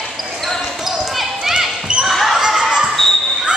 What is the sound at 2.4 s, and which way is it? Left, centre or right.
Basketball bounce, centre.